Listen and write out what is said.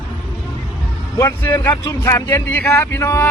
ม่วนซื่นครับ ชุ่มฉ่ำเย็นดีครับพี่น้อ